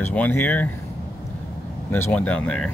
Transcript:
There's one here, and there's one down there.